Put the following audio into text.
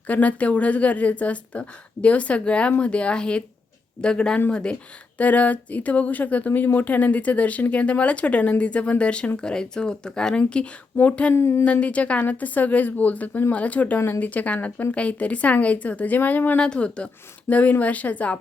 करणं तेवढंच गरजेचं असतं. देव सगळ्यामध्ये आहेत, दगडांमध्ये. तर इथं बघू शकता तुम्ही, मोठ्या नंदीचं दर्शन केल्यानंतर मला छोट्या नंदीचं पण दर्शन करायचं होतं, कारण की मोठ्या नंदीच्या कानात तर सगळेच बोलतात, पण मला छोट्या नंदीच्या कानात पण काहीतरी सांगायचं होतं जे माझ्या मनात होतं नवीन वर्षाचं.